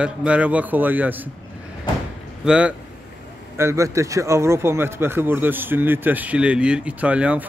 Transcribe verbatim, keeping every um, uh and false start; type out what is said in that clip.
Merhaba, kolay gəlsin. Və əlbəttə ki, Avropa mətbəxi burada üstünlük təşkil eləyir. İtalyan.